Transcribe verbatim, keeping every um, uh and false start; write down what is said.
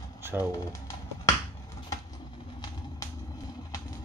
좌우.